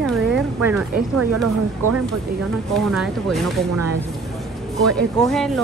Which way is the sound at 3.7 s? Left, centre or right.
Right.